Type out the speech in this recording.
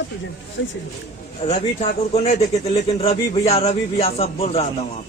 सही से। रवि ठाकुर को नहीं देखे थे, लेकिन रवि भैया, रवि भैया सब बोल रहा था वहाँ।